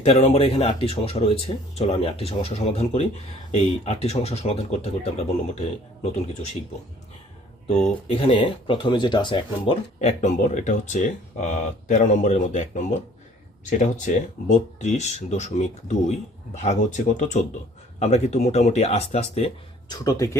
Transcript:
13 নম্বরে এখানে 8টি সমস্যা রয়েছে। চলো আমি 8টি সমস্যা সমাধান করি। এই 8টি সমস্যা সমাধান করতে করতে আমরা মোটামুটি নতুন কিছু শিখব। তো এখানে প্রথমে যেটা আছে 1 নম্বর, এটা হচ্ছে 13 নম্বরের মধ্যে 1 নম্বর, সেটা হচ্ছে 32.2 ভাগ হচ্ছে কত? 14। আমরা কিন্তু মোটামুটি আস্তে আস্তে ছোট থেকে